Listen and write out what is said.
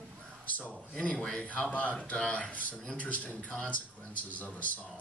So anyway, how about some interesting consequences of a song?